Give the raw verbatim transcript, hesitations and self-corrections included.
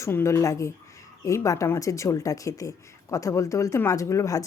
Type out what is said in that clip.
সুন্দর লাগে এই বাটা মাছের ঝোলটা খেতে। কথা বলতে বলতে মাছগুলো ভাজা।